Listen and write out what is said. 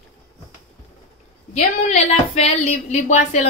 Gen moun lè l ap fè l, li brase l.